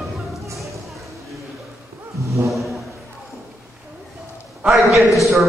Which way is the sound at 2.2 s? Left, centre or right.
Right.